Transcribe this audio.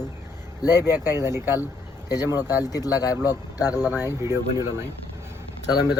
लय बेकारी झाली काल, त्याच्यामुळं काल तिथला काय ब्लॉग टाकला नाही, व्हिडिओ बनवला नाही. चला मित्र.